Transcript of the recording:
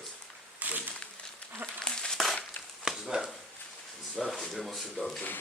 Зверху. Зверху йдемо сюди.